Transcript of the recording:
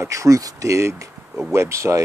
Truthdig, a website.